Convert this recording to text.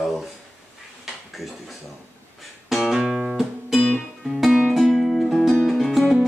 Acoustic song.